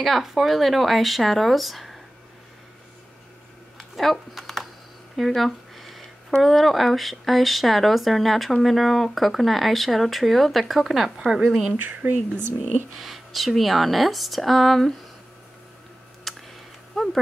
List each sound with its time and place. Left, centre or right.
0.0 s speech: centre
3.7 s a sound: centre
6.4 s speech: centre
12.0 s speech: right
13.0 s speech: centre
16.3 s tick: centre
16.9 s a sound: centre